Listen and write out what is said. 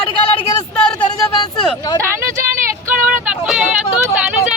అడిగాలని గెలుస్తున్నారు తనుజ ఫ్యాన్స్. తనుజాని ఎక్కడ కూడా తక్కువ చేయొద్దు. తనుజ.